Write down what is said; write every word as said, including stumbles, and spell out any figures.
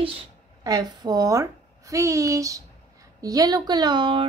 F for fish. Yellow color.